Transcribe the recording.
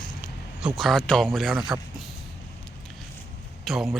ลูกค้าจองไปแล้วนะครับ จองไป